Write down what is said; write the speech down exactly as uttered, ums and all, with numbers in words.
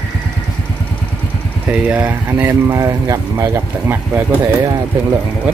Thì anh em gặp mà gặp tận mặt rồi có thể thương lượng một ít.